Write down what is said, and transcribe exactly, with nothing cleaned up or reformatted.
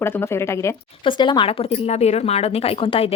ಕೂಡ ತುಂಬ ಫೇವ್ರೇಟ್ ಆಗಿದೆ. ಫಸ್ಟ್ ಎಲ್ಲ ಮಾಡಕ್ಕೆ ಬರ್ತಿರ್ಲಿಲ್ಲ, ಬೇರೆಯವ್ರು ಮಾಡೋದನ್ನೇ ಕಾಯ್ಕೊತಾ ಇದ್ದೆ.